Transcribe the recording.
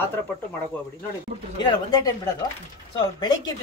ಆತರ ಪಟ್ಟು ಮಾಡಕ್ ಹೋಗ್ಬಿಡಿ. ನೋಡಿ, ಇಲ್ಲ ಒಂದೇ ಟೈಮ್ ಬಿಡೋದು. ಸೊ ಬೆಳಗ್ಗೆ.